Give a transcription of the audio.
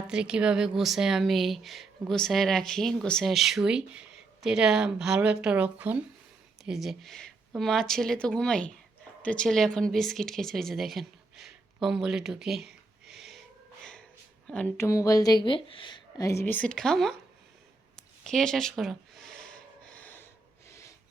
রাত্রে কীভাবে গোছায় আমি গোছায় রাখি, গোছায় শুই, তো এটা ভালো একটা রক্ষণ। এই যে তো মা ছেলে তো ঘুমাই, তো ছেলে এখন বিস্কিট খেয়েছে, ওই যে দেখেন কম্বলে ঢুকে আর একটু মোবাইল দেখবে। এই যে বিস্কিট খাও মা, খেয়ে শেষ করো।